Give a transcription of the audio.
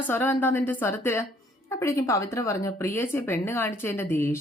സ്വരം എന്താ നിന്റെ സ്വരത്തില്? അപ്പോഴേക്കും പവിത്ര പറഞ്ഞു, പ്രിയേച്ചി പെണ്ണ് കാണിച്ചതിന്റെ.